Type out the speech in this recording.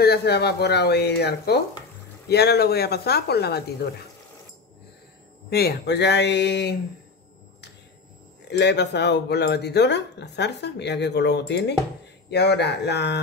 Ya se ha evaporado el alcohol y ahora lo voy a pasar por la batidora. Mira, pues ya le he pasado por la batidora la salsa, mira qué color tiene. Y ahora la